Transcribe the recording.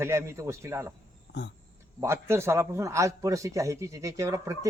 झाली आम्ही इथं वस्तीला आलो. 72 सालापासून आज परिस्थिती आहे तीच आहे. त्याच्यावर प्रत्येक.